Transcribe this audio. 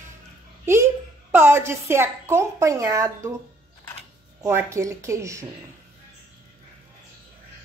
E pode ser acompanhado com aquele queijinho.